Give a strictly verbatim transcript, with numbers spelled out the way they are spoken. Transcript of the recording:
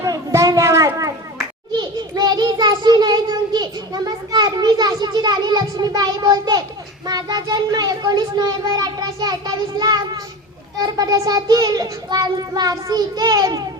धन्यवाद. मेरी झाशी नहीं दूंगी. नमस्कार, मी झाशीची राणी लक्ष्मीबाई बोलते. माझा जन्म एकोणीस नोव्हेंबर अठराशे अठ्ठावीस ला उत्तर प्रदेशातील वाराणसी इथे.